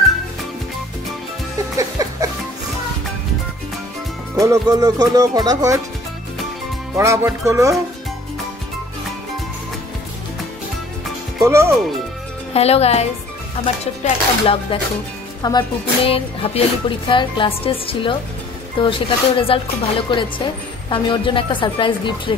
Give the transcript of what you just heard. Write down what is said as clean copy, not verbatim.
খোলো খোলো খোলো, ফটাফট ফটাফট খোলো খোলো। হ্যালো গাইস, আমার ছোট্ট একটা ব্লগ দেখো। আমার পুপুনের হাফ ইয়ারলি পরীক্ষার ক্লাস টেস্ট ছিল, তো সেটাতেও রেজাল্ট খুব ভালো করেছে। আমি ওর জন্য একটা সারপ্রাইজ গিফট।